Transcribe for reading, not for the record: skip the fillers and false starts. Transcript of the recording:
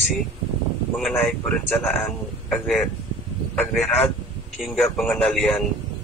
Mengenai perencanaan agregat hingga pengendalian.